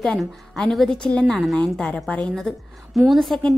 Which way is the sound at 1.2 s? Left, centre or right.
Centre.